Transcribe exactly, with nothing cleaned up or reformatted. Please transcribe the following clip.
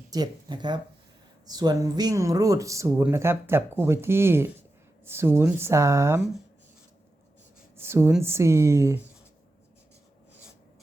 เจ็ด นะครับ ส่วนวิ่งรูดศูนย์นะครับ จับคู่ไปที่ ศูนย์ สาม ศูนย์ สี่